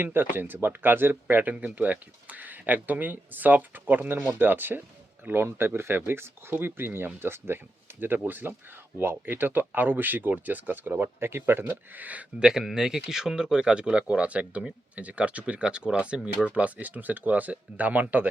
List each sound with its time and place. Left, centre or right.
0.0 s speech: right
12.4 s speech: centre; by 18.3 s right